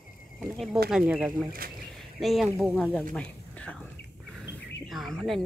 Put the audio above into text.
Ano bunga niya gagmay? Naiyang bunga gagmay. Amo na.